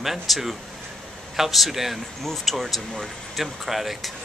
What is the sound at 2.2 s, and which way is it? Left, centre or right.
Speech, centre.